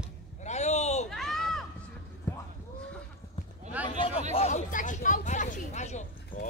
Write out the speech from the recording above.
Hrajou! Out stačí, out stačí.